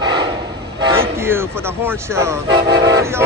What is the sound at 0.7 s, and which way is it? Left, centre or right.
Speech, centre.